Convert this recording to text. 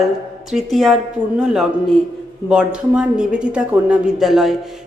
তৃতীয়ার পূর্ণ লগ্নে বর্ধমান নিবেদিতা কন্যা বিদ্যালয়।